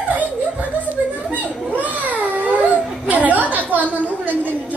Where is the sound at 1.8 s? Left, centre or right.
Right.